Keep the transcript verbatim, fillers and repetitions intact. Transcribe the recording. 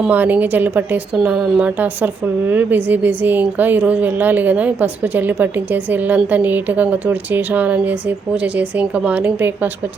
మార్నింగే జల్లి పట్టేస్తున్నాను అనమాట. అసలు full busy busy. ఇంకా ఈరోజు వెళ్ళాలి కదా, పసుపు జల్లి పట్టించేసి ఇల్లంతా నీట్గా ఇంకా తుడిచి స్నానం చేసి పూజ చేసి ఇంకా మార్నింగ్ బ్రేక్ఫాస్ట్కి వచ్చి.